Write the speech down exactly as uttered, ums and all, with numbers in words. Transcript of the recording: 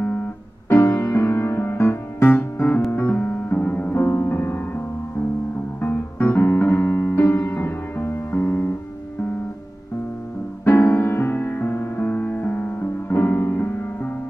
(no speech)